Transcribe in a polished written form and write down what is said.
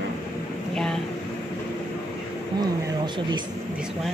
Yeah. And also this one.